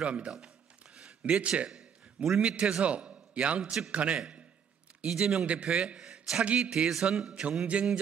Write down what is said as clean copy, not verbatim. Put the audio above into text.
필요합니다. 넷째, 물밑에서 양측 간에 이재명 대표의 차기 대선 경쟁자.